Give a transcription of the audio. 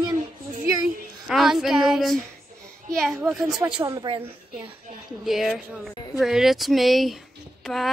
Review. I'm Finn Nolan. Yeah, we can switch on the brain. Yeah. Yeah. Right, it's me. Bye.